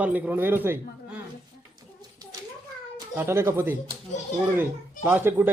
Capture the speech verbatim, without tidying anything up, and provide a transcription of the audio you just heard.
నీకు రెండు వేలు వస్తాయి కట్టలేకపోతే. చూడు, ప్లాస్టిక్ గుడ్డ.